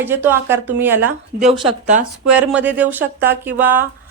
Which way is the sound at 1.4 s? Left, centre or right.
Right.